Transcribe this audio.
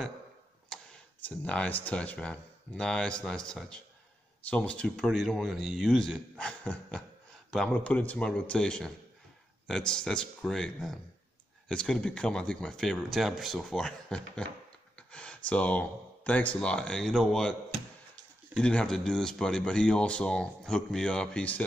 It's a nice touch, man. Nice, nice touch. It's almost too pretty. You don't want to use it. But I'm going to put it into my rotation. That's great, man. It's going to become, I think, my favorite tamper so far. So thanks a lot. And you know what? You didn't have to do this, buddy, but he also hooked me up. He sent